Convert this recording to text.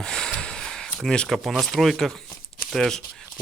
Книжка по настройках теж.